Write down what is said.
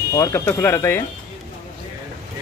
और कब तक खुला रहता है ये?